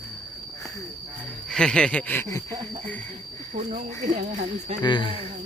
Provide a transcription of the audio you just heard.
Hun hong kiang han.